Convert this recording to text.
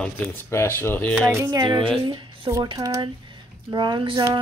Something special here. Fighting Energy, Thorton, Bronzong.